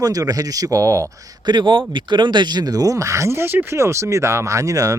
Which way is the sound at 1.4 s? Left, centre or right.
Right.